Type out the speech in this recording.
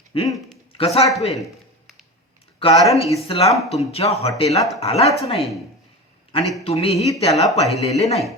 कसं आठवेल? कारण इस्लाम तुमच्या हॉटेलात आलाच नाही आणि तुम्हीही त्याला पाहिलेले नाही.